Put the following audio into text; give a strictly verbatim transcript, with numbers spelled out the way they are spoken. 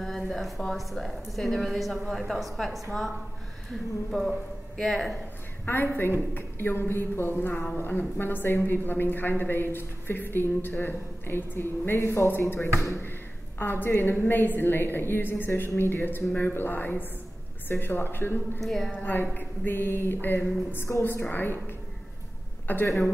And they're forced to like say their religion. I feel like that was quite smart. Mm-hmm. But yeah. I think young people now, and when I say young people, I mean kind of aged fifteen to eighteen, maybe fourteen to eighteen, are doing amazingly at using social media to mobilise social action. Yeah. Like the um, school strike, I don't know.